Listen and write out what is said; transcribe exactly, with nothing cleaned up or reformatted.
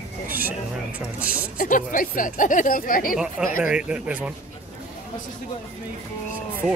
Sitting around trying to steal that food. Oh, oh, there, there's one. Four.